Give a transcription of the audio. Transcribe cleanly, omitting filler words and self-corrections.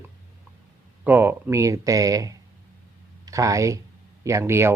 ก็มีแต่ขายอย่างเดียว